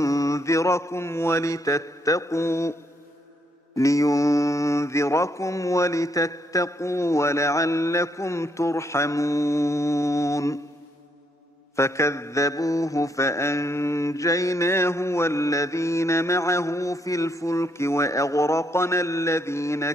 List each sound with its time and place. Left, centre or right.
0.0 s mantra: left
3.7 s mantra: left
11.7 s mantra: left